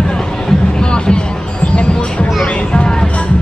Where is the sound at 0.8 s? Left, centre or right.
Left.